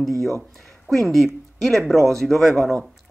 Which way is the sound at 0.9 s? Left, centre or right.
Centre.